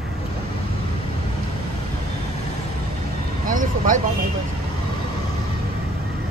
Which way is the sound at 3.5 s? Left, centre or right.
Right.